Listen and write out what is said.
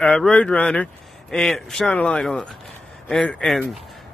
Roadrunner, and shine a light on it. And